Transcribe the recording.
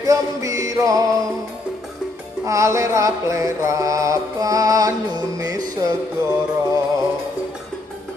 Gembira alerap-lerap banyune segara.